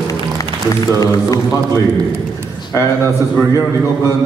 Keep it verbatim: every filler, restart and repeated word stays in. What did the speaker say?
Mister Zulfadli. And uh, since we're here in the open.